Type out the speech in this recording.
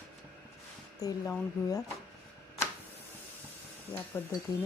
तेल लावून घेऊया या पद्धतीने.